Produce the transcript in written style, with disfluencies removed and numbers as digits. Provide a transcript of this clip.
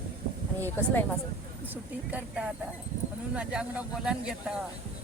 आणि हे कसलं आहे माझं? शूटिंग करता आता, म्हणून माझ्या अंगणा बोलान घेता.